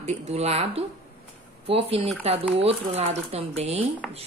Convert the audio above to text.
Do lado. Vou alfinetar do outro lado também.